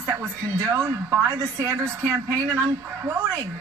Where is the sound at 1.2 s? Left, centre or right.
Right.